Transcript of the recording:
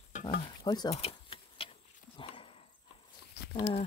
벌써.